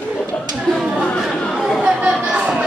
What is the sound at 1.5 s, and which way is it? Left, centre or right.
Chatter, centre.